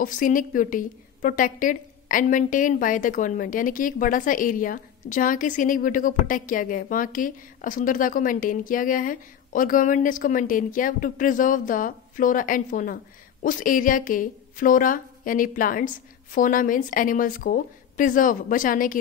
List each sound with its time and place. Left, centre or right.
0.0 s a woman's voice: left